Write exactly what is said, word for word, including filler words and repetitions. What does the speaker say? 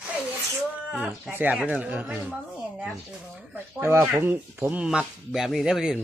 เคยเฮ็ดอยู่ อืมแซ่บอยู่เด้อเออ มันบ่มีแล้วปีนี้ไป แต่ว่าผมผมมักแบบนี้ได้อพี่.